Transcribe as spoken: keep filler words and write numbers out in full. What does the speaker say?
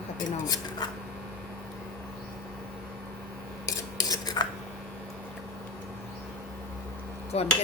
ค่ะพี่น้อง ก่อนจะ